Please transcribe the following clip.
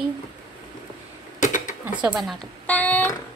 遊ばなかった。